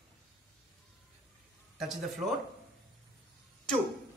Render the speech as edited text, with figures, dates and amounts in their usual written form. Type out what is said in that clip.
Touch the floor. 2.